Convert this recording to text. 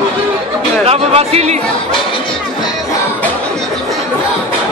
Μπράβο, Βασίλη!